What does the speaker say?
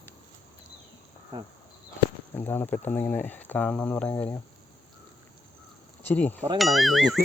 എന്താണ് പെട്ടെന്ന് ഇങ്ങനെ കാണണമെന്ന് പറയാൻ കാര്യം? ചിരി.